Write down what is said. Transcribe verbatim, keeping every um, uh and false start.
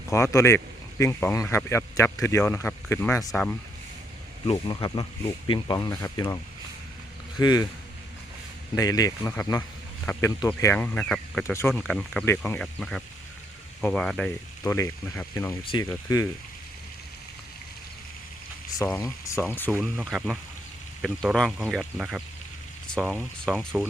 ขอตัวเลขปิงปองนะครับแอดจับเธอเดียวนะครับ ขึ้นมาสาม ลูกนะครับเนาะลูกปิงปองนะครับพี่น้อง คือ ได้เลขนะครับเนาะถ้าเป็นตัวแผงนะครับ ก็จะชนกันกับเลขของแอดนะครับ เพราะว่าได้ตัวเลขนะครับ พี่น้อง FC ก็คือ สอง สอง ศูนย์นะครับเนาะ เป็นตัวร่องของแอดนะครับ สอง สอง ศูนย์.